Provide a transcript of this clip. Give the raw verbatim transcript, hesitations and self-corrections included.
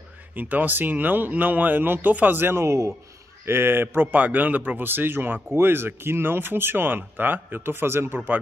Então, assim, não, não, não tô fazendo é, propaganda para vocês de uma coisa que não funciona, tá? Eu tô fazendo propaganda.